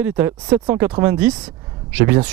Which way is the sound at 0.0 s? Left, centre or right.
Centre.